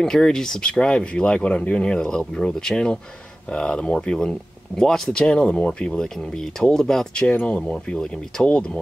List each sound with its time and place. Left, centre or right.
0.0 s speech: centre
7.2 s speech: left